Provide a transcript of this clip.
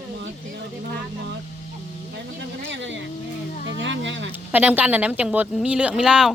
มอสพี่น้อง น้องมอส ไปนำกันกับแม่เลยเนี่ย เฮ็ดงานหยังน่ะ ไปนำกันนั่นแหละ มันจั่งบ่มีเรื่องมีราว